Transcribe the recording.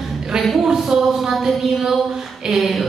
Recursos, no han tenido.